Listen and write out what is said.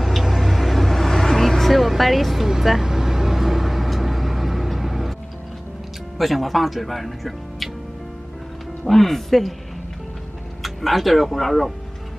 你吃，我帮你数着。不行，我放嘴巴里面去。哇塞，满嘴的胡椒肉。